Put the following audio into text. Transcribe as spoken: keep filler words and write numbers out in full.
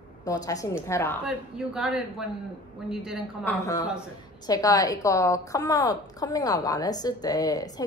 너 자신이 되라. But you got it when when you didn't come out of the Uh-huh. closet. 제가 이거 come out, 커밍아웃 안 했을 때.